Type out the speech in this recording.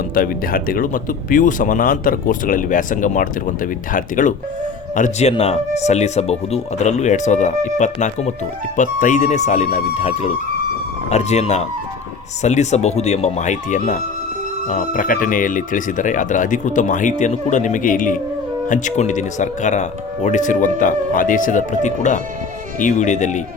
ವಿದ್ಯಾರ್ಥಿಗಳು ಮತ್ತು PU ಸಮಾನಾಂತರ ಕೋರ್ಸ್ಗಳಲ್ಲಿ ವ್ಯಾಸಂಗ ಮಾಡ್ತಿರುವಂಥ ವಿದ್ಯಾರ್ಥಿಗಳು ಅರ್ಜಿಯನ್ನು ಸಲ್ಲಿಸಬಹುದು. ಅದರಲ್ಲೂ 2024 ಮತ್ತು 25ನೇ ಸಾಲಿನ ವಿದ್ಯಾರ್ಥಿಗಳು ಅರ್ಜಿಯನ್ನು ಸಲ್ಲಿಸಬಹುದು ಎಂಬ ಮಾಹಿತಿಯನ್ನು ಪ್ರಕಟಣೆಯಲ್ಲಿ ತಿಳಿಸಿದ್ದಾರೆ. ಅದರ ಅಧಿಕೃತ ಮಾಹಿತಿಯನ್ನು ಕೂಡ ನಿಮಗೆ ಇಲ್ಲಿ ಹಂಚಿಕೊಂಡಿದ್ದೀನಿ. ಸರ್ಕಾರ ಹೊರಡಿಸಿರುವಂಥ ಆದೇಶದ ಪ್ರತಿ ಕೂಡ ಈ ವಿಡಿಯೋದಲ್ಲಿ.